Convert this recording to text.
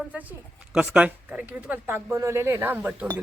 लोणचाची. कस काय? कारण की मी तुम्हाला ताक बनवलेले आहे ना आंबट तोंडी.